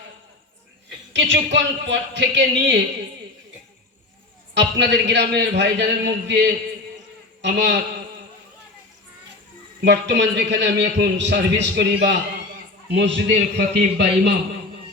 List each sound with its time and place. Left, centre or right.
1.1 s a man's voice: right
4.5 s a man's voice: right
7.4 s a man's voice: right
9.8 s a man's voice: right